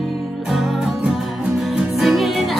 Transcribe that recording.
Alright. Singing.